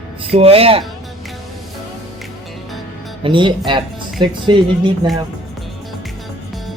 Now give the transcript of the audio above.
สวยอ่ะ อันนี้แอบเซ็กซี่นิดๆนะครับ